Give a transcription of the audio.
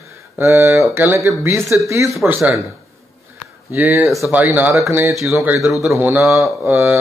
कह लें कि 20 से 30% ये सफाई ना रखने, चीज़ों का इधर उधर होना।